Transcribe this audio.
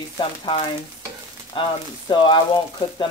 Sometimes, so I won't cook them.